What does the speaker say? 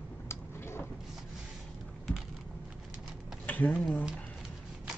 Come on.